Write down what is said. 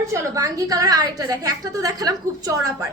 চলো বাঙ্গি কালার আরেকটা দেখে, একটা তো দেখালাম খুব চড়া পাড়।